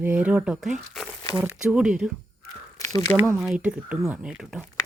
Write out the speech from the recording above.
വേരോട്ടമൊക്കെ കുറച്ചുകൂടി ഒരു സുഗമമായിട്ട് കിട്ടുമെന്ന് പറഞ്ഞു കേട്ടോ.